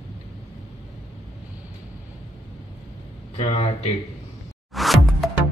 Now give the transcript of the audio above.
Got it.